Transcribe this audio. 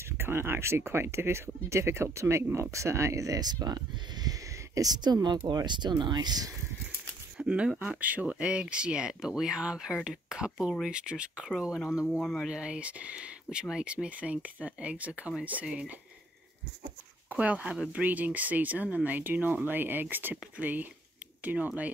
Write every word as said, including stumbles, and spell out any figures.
Kind of actually quite difficult, difficult to make moxa out of this, but it's still mugwort, it's still nice. No actual eggs yet, but we have heard a couple roosters crowing on the warmer days, which makes me think that eggs are coming soon. Quail have a breeding season and they do not lay eggs typically, do not lay